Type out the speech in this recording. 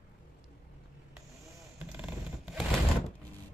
(no speech)